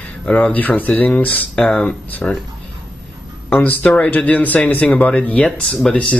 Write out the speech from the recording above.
A lot of different settings. Sorry. On the storage, I didn't say anything about it yet, but this is